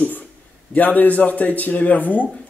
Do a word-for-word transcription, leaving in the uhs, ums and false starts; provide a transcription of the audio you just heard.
Souffle. Gardez les orteils tirés vers vous.